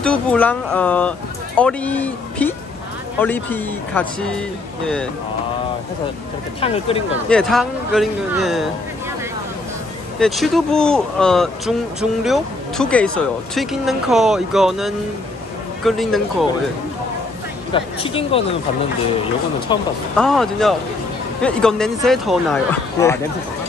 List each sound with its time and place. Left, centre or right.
0.0 s speech: centre
6.6 s speech: centre
7.2 s speech: centre
10.1 s speech: centre
17.7 s speech: centre
19.7 s speech: centre
20.2 s speech: centre